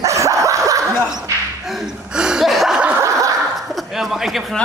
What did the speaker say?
Ja. Ja, maar ik heb geen